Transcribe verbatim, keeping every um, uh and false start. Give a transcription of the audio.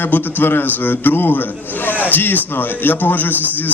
Бути тверезою. Друге, дійсно, я погоджуюся зі.